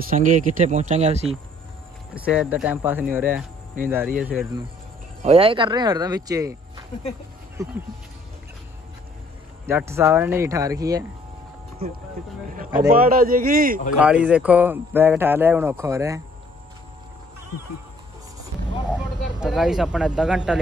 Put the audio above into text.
दसांगे कित्थे पहुंचांगे असी। सवेर दा टाइम पास नहीं हो रहा, नींद आ रही है सवेर नूं। ओए ये कर रहे हैं ਤਾਂ ਵਿੱਚੇ। ਜੱਟ ਸਾਹਿਬ ਨੇ ਨਹੀਂ ਠਾ ਰੱਖੀ ਹੈ। बाढ़ आ जाएगी। काली देखो बैग ठा लिया, हुण औखा हो रहा है। तो गाइस अपना आधा घंटा।